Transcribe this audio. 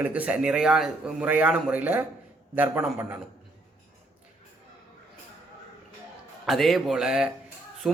முறையான முறையில் தர்ப்பணம் பண்ணணும். அதே போல்.